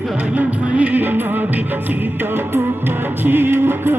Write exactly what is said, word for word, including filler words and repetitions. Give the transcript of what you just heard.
కాలమైనాది సీతాకోక చిలుక.